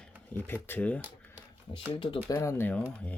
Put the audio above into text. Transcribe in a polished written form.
이펙트. Shield도 빼놨네요. 예.